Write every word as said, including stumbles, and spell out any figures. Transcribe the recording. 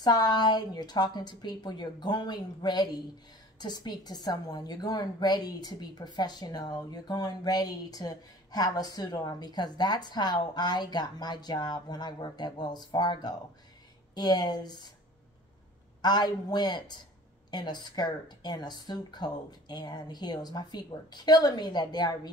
And you're talking to people, you're going ready to speak to someone. You're going ready to be professional. You're going ready to have a suit on, because that's how I got my job when I worked at Wells Fargo, is I went in a skirt and a suit coat and heels. My feet were killing me that day. I